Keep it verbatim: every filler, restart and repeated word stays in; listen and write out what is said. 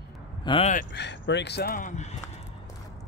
All right, brakes on.